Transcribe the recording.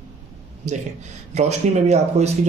देखें रोशनी में भी आपको इसकी जो